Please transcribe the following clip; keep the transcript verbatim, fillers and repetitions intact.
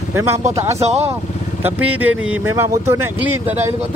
Memang hampa tak rasa. Tapi dia ni memang motor naik clean, tak ada helikopter.